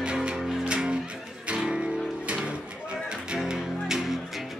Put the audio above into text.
(no speech)